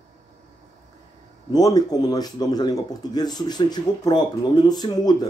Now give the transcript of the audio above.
Nome, como nós estudamos na língua portuguesa, é substantivo próprio. O nome não se muda.